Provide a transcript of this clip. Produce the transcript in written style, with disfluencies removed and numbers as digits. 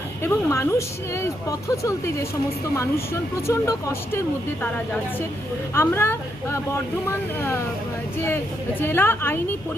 এবং মানুষ পথ চলতে যে সমস্ত মানুষজন প্রচণ্ড কষ্টের মধ্যে তারা যাচ্ছে। আমরা বর্ধমান যে জেলা আইনি।